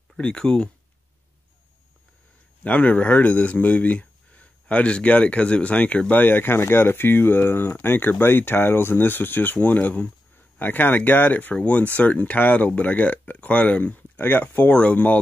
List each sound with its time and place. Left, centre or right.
0.2 s speech: centre
2.6 s speech: left